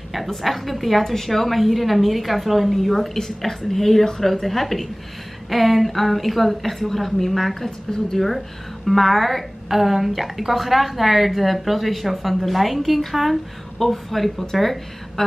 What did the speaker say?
Ja, dat is eigenlijk een theatershow, maar hier in Amerika, vooral in New York, is het echt een hele grote happening. En ik wil het echt heel graag meemaken. Het is best wel duur. Maar ja, ik wil graag naar de Broadway show van The Lion King gaan. Of Harry Potter.